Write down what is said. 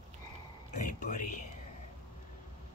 Hey, buddy.